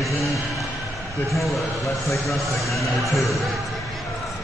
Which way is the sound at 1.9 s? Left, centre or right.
Left.